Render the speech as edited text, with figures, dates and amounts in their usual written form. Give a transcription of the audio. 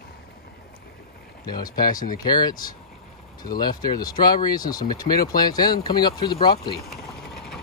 Now it's passing the carrots. To the left there, the strawberries and some tomato plants, and coming up through the broccoli.